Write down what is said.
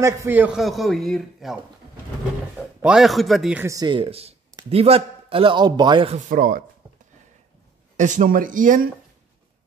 Ek vir jou gou-gou hier help. Baie goed wat hier gesê is. Die wat hulle al baie gevra het, is nommer 1.